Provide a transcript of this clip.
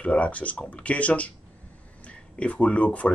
Access complications. If we look, for